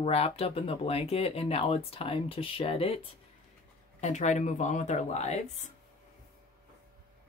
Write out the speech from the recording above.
Wrapped up in the blanket, and now it's time to shed it and try to move on with our lives.